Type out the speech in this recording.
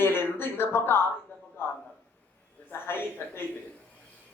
இருந்து இந்த பக்கம் 6, இந்த பக்கம் 6 It's a high fertile period.